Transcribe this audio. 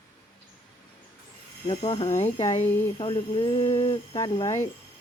แล้วก็หายใจเข้าลึกๆกั้นไว้